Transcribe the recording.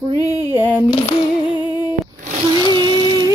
Free and easy. Free.